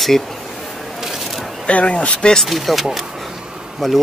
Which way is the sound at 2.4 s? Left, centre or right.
Centre.